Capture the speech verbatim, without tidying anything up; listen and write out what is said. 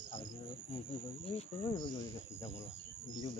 Ang.